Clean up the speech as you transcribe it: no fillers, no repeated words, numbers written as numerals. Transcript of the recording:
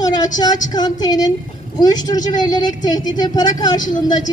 Sonra açığa çıkan T'nin uyuşturucu verilerek tehdidi, para karşılığında.